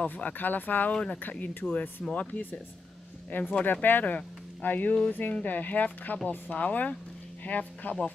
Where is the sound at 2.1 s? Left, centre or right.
Left.